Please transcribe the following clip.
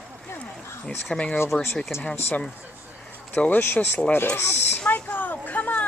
He's coming over so he can have some delicious lettuce. Michael, come on!